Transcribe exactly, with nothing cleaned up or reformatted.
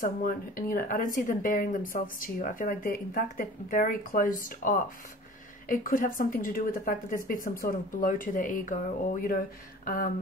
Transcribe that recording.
Someone, and you know, I don't see them bearing themselves to you. I feel like they're, in fact, they're very closed off. It could have something to do with the fact that there's been some sort of blow to their ego, or, you know, um,